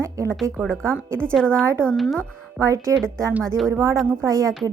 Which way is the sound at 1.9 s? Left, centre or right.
Centre.